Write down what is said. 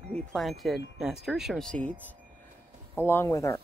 We planted nasturtium seeds along with our